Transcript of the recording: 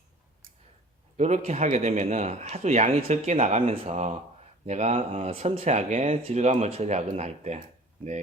이렇게 하게 되면은 아주 양이 적게 나가면서 내가 섬세하게 질감을 처리하거나 할 때, 네,